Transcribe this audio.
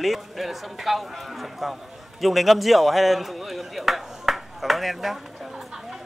Đây là sâm cau. Sâm cau. Dùng để ngâm rượu hay là? Đúng rồi, ngâm rượu đấy. Cảm ơn em nhé.